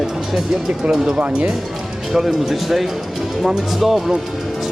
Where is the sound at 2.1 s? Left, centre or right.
Centre.